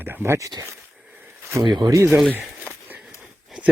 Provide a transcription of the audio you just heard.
Бачите? Ми його різали.